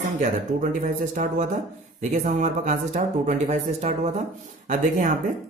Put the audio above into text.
सम क्या था, 225 से स्टार्ट हुआ था। देखिए सम हमारे पास कहाँ से स्टार्ट, 225 से स्टार्ट हुआ था। अब देखिए यहाँ पे।